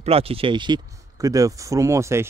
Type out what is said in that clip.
Place ce a ieșit, cât de frumos a ieșit.